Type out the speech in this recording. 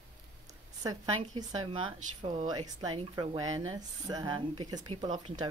So thank you so much for explaining for awareness, because people often don't